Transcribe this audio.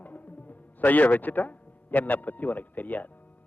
செய்ய வச்சுட்டா? என்னை பத்தி உனக்கு தெரியாது.